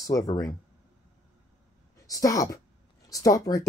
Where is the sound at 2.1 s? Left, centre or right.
Centre.